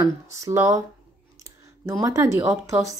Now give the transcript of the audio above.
Slow. No matter the autopsy.